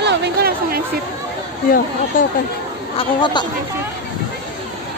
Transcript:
Lho, minggu langsung exit. Iya, oke. Aku kok tak.